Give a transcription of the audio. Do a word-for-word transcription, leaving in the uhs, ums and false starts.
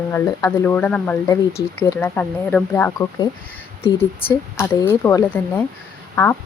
അതിലൂടെ നമ്മളുടെ വീട്ടിലേക്ക് വരുന്ന കണ്ണീറും പ്രാക്കൊക്കെ തിരിച്ച് അതേപോലെ തന്നെ ആ.